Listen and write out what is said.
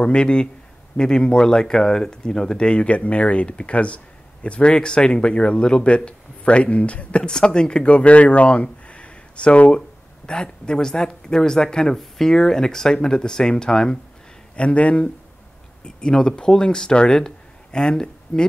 Or maybe more like the day you get married, because it's very exciting, but you're a little bit frightened that something could go very wrong. So that there was that kind of fear and excitement at the same time. And then the polling started, and